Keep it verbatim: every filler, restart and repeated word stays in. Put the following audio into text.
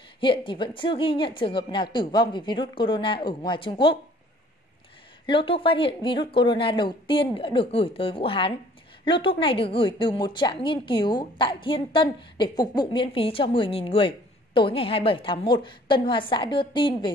Hiện thì vẫn chưa ghi nhận trường hợp nào tử vong vì virus corona ở ngoài Trung Quốc. Lô thuốc phát hiện virus corona đầu tiên đã được gửi tới Vũ Hán. Lô thuốc này được gửi từ một trạm nghiên cứu tại Thiên Tân để phục vụ miễn phí cho mười nghìn người. Tối ngày hai mươi bảy tháng một, Tân Hoa Xã đưa tin về.